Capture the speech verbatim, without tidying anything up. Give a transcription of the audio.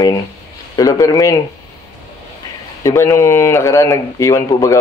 Lolo Fermin, di ba nung nakaraan nag-iwan po baga?